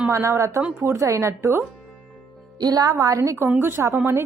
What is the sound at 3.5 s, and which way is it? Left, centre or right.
Speech, right.